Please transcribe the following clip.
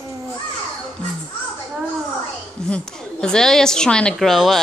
Azalea's trying to grow up.